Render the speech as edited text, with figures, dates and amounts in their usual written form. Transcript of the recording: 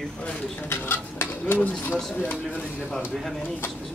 Where will this nursery be available in Nepal? Do you have any specific?